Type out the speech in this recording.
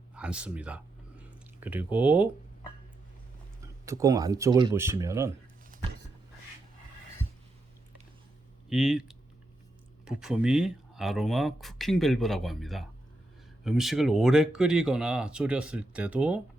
않습니다. 그리고 뚜껑 안쪽을 보시면은 이 부품이 아로마 쿠킹 밸브라고 합니다. 음식을 오래 끓이거나 졸였을 때도